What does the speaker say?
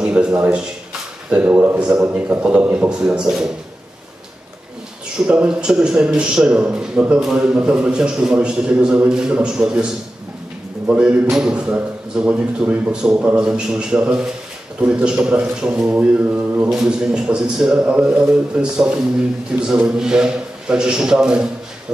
Możliwe znaleźć tutaj w Europie zawodnika podobnie boksującego? Szukamy czegoś najbliższego. Na pewno ciężko znaleźć takiego zawodnika, na przykład jest Walery Budow, tak? Zawodnik, który boksował parę razy mistrzem świata, który też potrafi w ciągu rundy zmienić pozycję, ale to jest całkiem inny typ zawodnika. Także szukamy.